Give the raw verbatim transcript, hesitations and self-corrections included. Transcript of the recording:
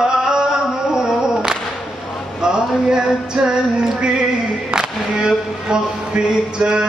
آية بالطف.